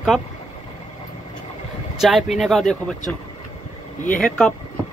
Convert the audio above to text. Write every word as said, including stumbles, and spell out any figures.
Cup चाय पीने का, देखो बच्चों ये है कप।